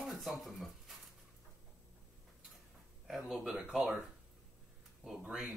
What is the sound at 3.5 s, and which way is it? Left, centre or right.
Speech, centre.